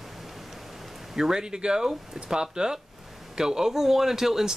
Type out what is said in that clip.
You're ready to go. It's popped up. Go over one until